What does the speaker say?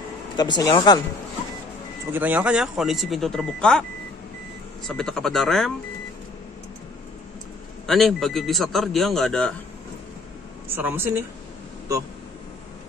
Kita bisa nyalakan. Coba kita nyalakan ya, kondisi pintu terbuka. Sampai tekan pada rem. Nah nih, begitu di starter dia nggak ada suara mesin nih. Tuh.